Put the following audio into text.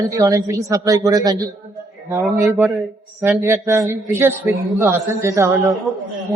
অনেক বেশি সাপ্লাই করে থাকি এবং এই ফ্যানটির একটা বিশেষ বিশেষত্ব আছে, যেটা হলো।